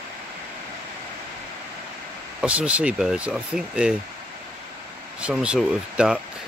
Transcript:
Are some seabirds. I think they're some sort of duck.